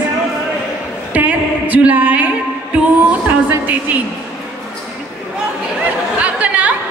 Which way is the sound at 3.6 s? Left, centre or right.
Centre.